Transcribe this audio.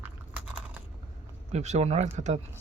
Pepsi उन्हाळ्यात खातात.